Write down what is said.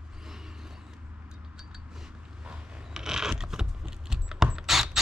(no speech)